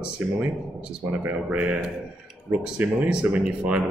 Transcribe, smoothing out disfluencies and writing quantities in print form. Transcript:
Simile, which is one of our rare rook similes. So when you find